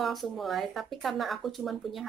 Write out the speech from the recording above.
Langsung mulai, tapi karena aku cuman punya